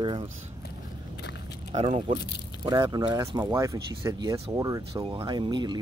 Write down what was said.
I don't know what happened. I asked my wife and she said yes, order it. So I immediately